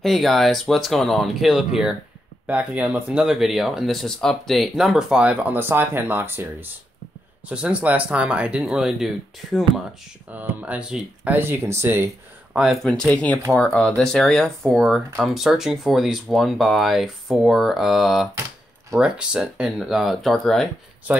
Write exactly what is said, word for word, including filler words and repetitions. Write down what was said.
Hey guys, what's going on? Caleb here, back again with another video, and this is update number five on the Saipan M O C series. So since last time, I didn't really do too much. Um, as you as you can see, I've been taking apart uh, this area for, I'm searching for these one by four uh, bricks in, in uh, dark gray, so I